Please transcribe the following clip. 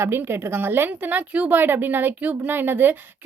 அப்படின்னு கேட்டிருக்காங்க. லென்த்னா கியூபாய்டு அப்படின்னாலே கியூப்னா என்னது?